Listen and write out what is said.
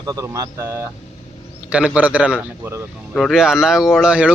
ಮತ್ತ. ಕನಕ್ ಬರತ್ತೀರ ಅಣ್ಣ? ಕನಕ್ ಬರಬೇಕು. ನೋಡ್ರಿ, ಅನ್ನಗಳ ಹೇಳು.